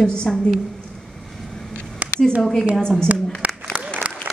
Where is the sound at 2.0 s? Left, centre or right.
Right.